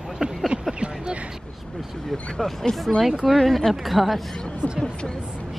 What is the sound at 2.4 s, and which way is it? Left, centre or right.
Speech, left.